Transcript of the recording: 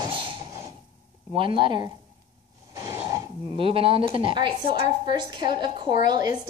One letter. Moving on to the next. All right, so our first coat of coral is